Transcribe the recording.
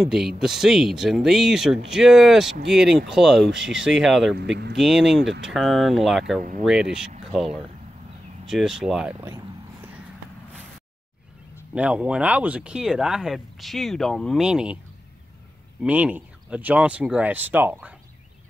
Indeed, the seeds, and these are just getting close. You see how they're beginning to turn like a reddish color, just lightly. Now, when I was a kid, I had chewed on many, many a Johnsongrass stalk.